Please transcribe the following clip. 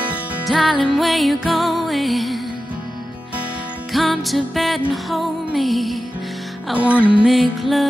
Darling, where you going? Come to bed and hold me. I wanna make love.